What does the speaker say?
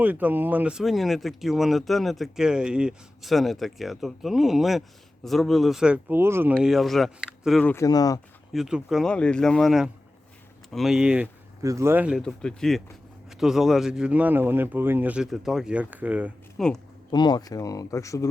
Ой, там у мене свині не такі, у мене те не таке і все не таке. Тобто, ну, ми зробили все як положено, і я вже 3 роки на YouTube каналі, і для мене мої підлеглі, тобто ті, хто залежить від мене, вони повинні жити так, як ну, по максимуму. Так що, друзі,